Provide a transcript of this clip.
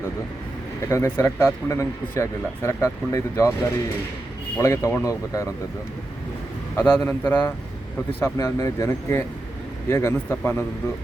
ಯಾಕಂದರೆ ಸೆಲೆಕ್ಟ್ ಆದ ಕೂಡಲೇ ನಂಗೆ ಖುಷಿ ಆಗಲಿಲ್ಲ. ಸೆಲೆಕ್ಟ್ ಆದ ಕೂಡಲೇ ಇದು ಜವಾಬ್ದಾರಿ ಒಳಗೆ ತೊಗೊಂಡು ಹೋಗ್ಬೇಕಾಗಿರೋಂಥದ್ದು. ಅದಾದ ನಂತರ ಪ್ರತಿಷ್ಠಾಪನೆ ಆದಮೇಲೆ ಜನಕ್ಕೆ ಹೇಗೆ ಅನ್ನಿಸ್ತಪ್ಪ ಅನ್ನೋದೊಂದು.